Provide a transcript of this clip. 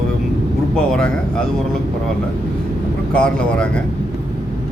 ஒரு குரூப்பாக வராங்க, அது ஓரளவுக்கு பரவாயில்ல. அப்புறம் காரில் வராங்க.